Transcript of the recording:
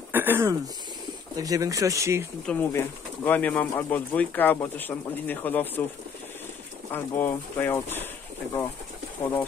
Także w większości, no to mówię, gołębie mam albo od wujka, albo też tam od innych hodowców, albo tutaj od tego hodowcy.